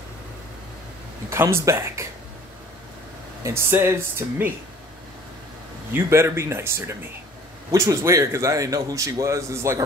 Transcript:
And comes back and says to me, you better be nicer to me. Which was weird because I didn't know who she was. This is like her